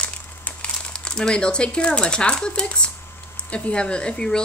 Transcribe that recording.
I mean, they'll take care of a chocolate fix if you